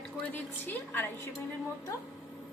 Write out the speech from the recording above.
করে দিচ্ছি 250 ml মতো।